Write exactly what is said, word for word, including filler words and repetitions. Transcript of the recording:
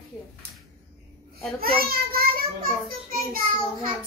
Aqui, ó. Era o teu. Mãe, agora eu posso pegar o Isso, amor.